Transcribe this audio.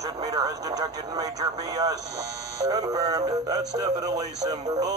Meter has detected major BS. Confirmed. That's definitely some.